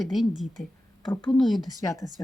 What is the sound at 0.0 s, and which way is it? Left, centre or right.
Speech, centre.